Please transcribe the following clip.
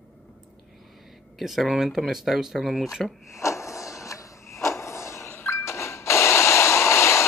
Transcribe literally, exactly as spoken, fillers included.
Que hasta el momento me está gustando mucho.